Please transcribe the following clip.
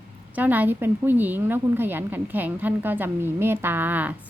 เจ้านายที่เป็นผู้หญิงแล้วคุณขยันขันแข็งท่านก็จะมีเมตตา